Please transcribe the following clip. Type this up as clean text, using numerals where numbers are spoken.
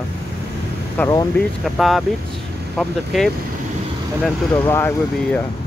Karon Beach, Kata Beach from the Cape, and then to the right will be